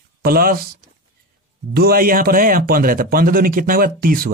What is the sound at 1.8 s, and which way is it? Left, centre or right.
A man's voice, right.